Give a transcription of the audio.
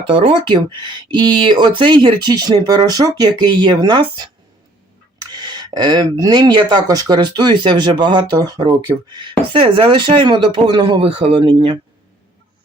Років. І оцей гірчичний порошок, який є в нас, ним я також користуюся вже багато років. Все, залишаємо до повного вихолонення.